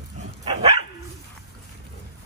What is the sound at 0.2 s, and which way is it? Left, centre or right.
Dog, right.